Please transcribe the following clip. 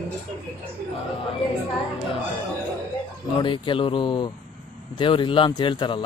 ನೋಡಿ, ಕೆಲವರು ದೇವರಿಲ್ಲ ಅಂತ ಹೇಳ್ತಾರಲ್ಲ.